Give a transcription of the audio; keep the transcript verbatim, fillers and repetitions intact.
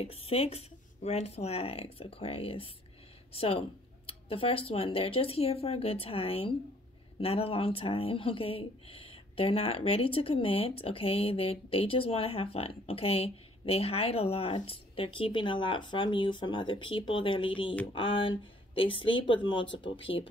Six red flags, Aquarius. So the first one, they're just here for a good time, not a long time, okay? They're not ready to commit, okay? They they just want to have fun, okay? They hide a lot. They're keeping a lot from you, from other people. They're leading you on. They sleep with multiple people.